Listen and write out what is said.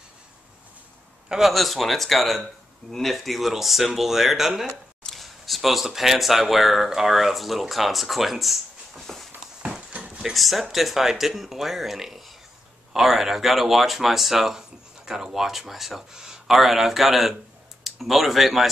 How about this one? It's got a nifty little symbol there, doesn't it? Suppose the pants I wear are of little consequence. Except if I didn't wear any. Alright, I've got to watch myself. Alright, I've got to motivate myself.